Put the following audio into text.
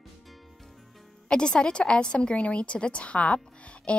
I decided to add some greenery to the top,